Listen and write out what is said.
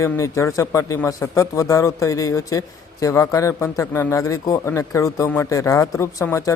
ડેમની જળસપાટીમાં સતત વધારો થઈ રહ્યો છે, જે વાંકાનેર પંથકના નાગરિકો અને ખેડૂતો માટે રાહતરૂપ સમાચાર.